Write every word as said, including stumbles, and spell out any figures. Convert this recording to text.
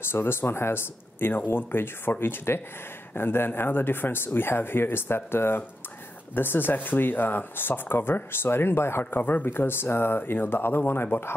So this one has, you know, one page for each day. And then another difference we have here is that uh, this is actually a soft cover. So I didn't buy hardcover because uh, you know, the other one I bought.